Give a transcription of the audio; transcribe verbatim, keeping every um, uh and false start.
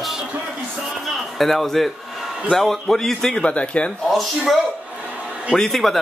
And that was it. That was, what do you think about that, Ken? All she wrote. What do you think about that?